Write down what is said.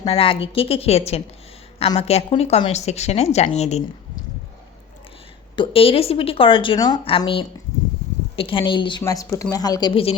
আপনারা আগে কে কে খেয়েছেন আমাকে এখনই কমেন্ট সেকশনে জানিয়ে দিন। তো এই রেসিপিটি করার জন্য আমি এখানে ইলিশ মাছ প্রথমে হালকা ভেজে।